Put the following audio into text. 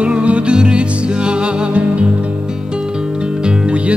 Ludrica.